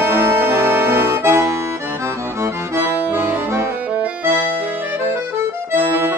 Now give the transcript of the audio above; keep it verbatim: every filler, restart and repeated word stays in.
(no speech)